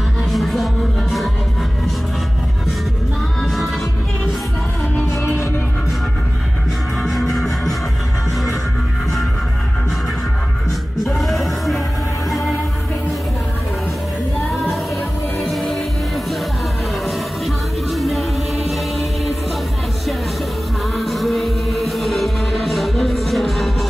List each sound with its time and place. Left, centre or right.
0.3 s music: centre
4.9 s music: left
7.0 s music: centre
11.1 s music: centre
15.4 s music: centre
17.9 s music: centre
21.0 s music: centre